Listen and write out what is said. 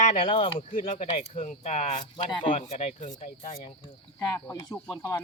น่ะ ลาวว่ามื้อคืนลาวก็ได้เคิ่งตา วันก่อนก็ได้เคิ่งตา อีตาหยังเธอ อีตาเขาอีชุกบนเขาว่า